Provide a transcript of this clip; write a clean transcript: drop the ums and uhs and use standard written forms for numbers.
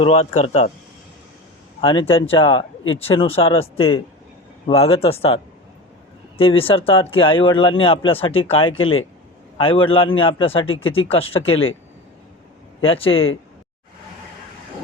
सुरुवात करतात आणि त्यांच्या इच्छेनुसारच ते वागत असतात. ते विसरतात की आईवडिलांनी आपल्यासाठी काय केले, आईवडिलांनी आपल्यासाठी किती कष्ट केले याचे.